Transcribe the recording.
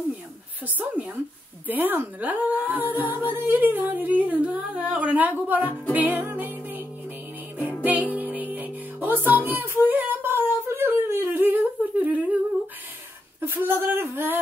För sången, den och den här går bara och sången får bara fladdrar iväg.